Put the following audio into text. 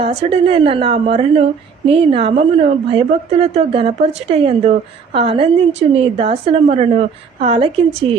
దాసుడనైన నా మొరను నీ నామమును భయభక్తులతో ఘనపరచుటయందు ఆనందించు నీ దాసుల మొరను ఆలకించి.